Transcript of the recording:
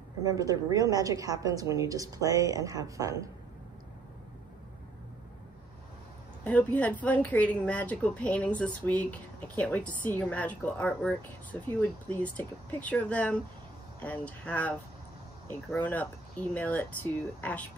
Remember, the real magic happens when you just play and have fun. I hope you had fun creating magical paintings this week. I can't wait to see your magical artwork. So if you would please take a picture of them and have a grown-up email it to